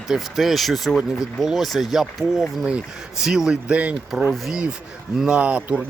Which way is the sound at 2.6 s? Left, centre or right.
Centre.